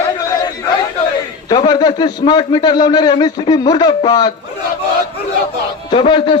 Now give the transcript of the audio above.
जबरदस्ती smart meter लावणारे MSEB मुर्दाबाद. जबरदस्ती.